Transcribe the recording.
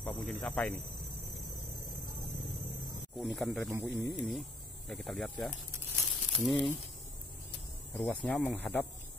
Bambu jenis apa ini? Keunikan dari bambu ini ya kita lihat ya. Ini ruasnya menghadap.